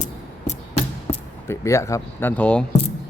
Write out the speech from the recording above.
เปียะครับ ด้านท้อง